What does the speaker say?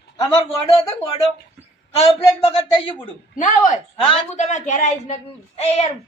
અમાર ગોડો હતો ને ગોડો, કમ્પ્લીટ મગજ થઈ ગયું બુડું. ના હોય. હા. હવે હું તમારા ઘેર આવીશ ને એ યાર.